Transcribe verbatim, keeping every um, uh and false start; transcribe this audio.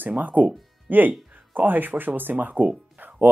Marcou. E aí, qual resposta você marcou?